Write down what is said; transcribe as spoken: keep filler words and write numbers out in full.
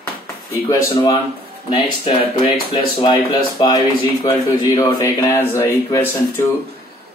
equation one. Next, uh, two x plus y plus five is equal to zero taken as uh, equation two.